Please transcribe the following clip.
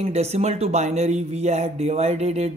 Decimal to binary, we had divided it.